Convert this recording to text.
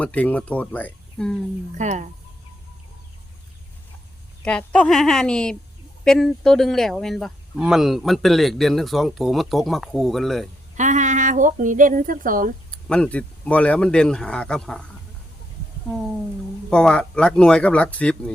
มาติงมาโตดไว้ อืม ค่ะ กะโต55นี่เป็นตัวดึงแล้วแม่นบ่ มันเป็นเลขเด่นทั้งสองตัวมันตกมาคู่กันเลย 5556นี่เด่นทั้งสอง มันสิบ่แล้วมันเด่นหากับหา อ๋อ เพราะว่าหลักหน่วยกับหลักสิบนี่